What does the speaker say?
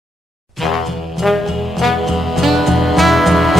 (no speech)